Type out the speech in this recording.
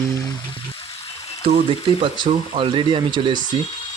তো দেখতেই পাচ্ছ অলরেডি আমি চলে এসেছি।